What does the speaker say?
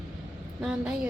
นอนได้อยู่